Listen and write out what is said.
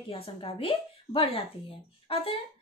की आशंका भी बढ़ जाती है। अतः।